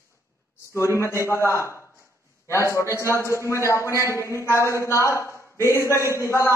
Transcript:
स्टोरीमध्ये बघा, या छोट्याशा गोष्टीमध्ये आपण या ठिकाणी काय बघितलं? बेरीज बघितली. बघा.